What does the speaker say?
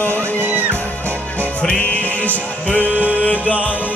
Fries bedankt.